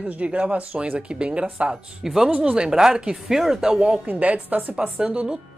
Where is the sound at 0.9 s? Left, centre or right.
Right.